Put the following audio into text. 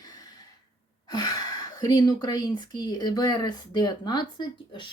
Хрін український верес 19.